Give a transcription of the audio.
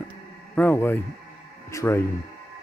Railway train.